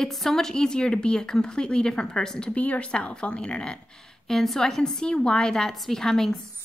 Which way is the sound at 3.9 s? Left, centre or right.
Centre.